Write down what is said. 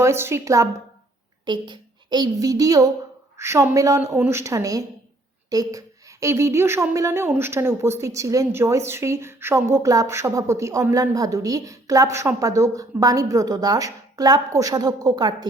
Jayashree club take. এই video সম্মেলন অনুষ্ঠানে এই ভিডিও সম্মেলনে অনুষ্ঠানে উপস্থিত ছিলেন জয়শ্রী সংঘ ক্লাব সভাপতি অম্লান ভাদুরী, ক্লাব সম্পাদক বাণীব্রত দাস, ক্লাব কোষাধ্যক্ষ কার্তিক।